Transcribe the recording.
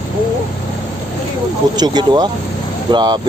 Oo. 8 gid, ah. Grabe.